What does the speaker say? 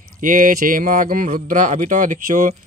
ये चेमागं रुद्र अभितो दिक्षु।